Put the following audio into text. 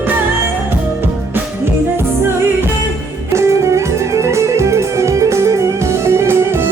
Yine söyle.